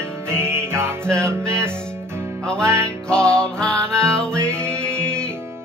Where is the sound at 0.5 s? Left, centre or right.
Right.